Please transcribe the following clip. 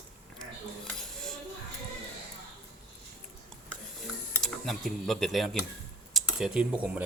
น้ำจิ้มรสเด็ดเลยน้ำจิ้ม เสียที่บ่ขมเลย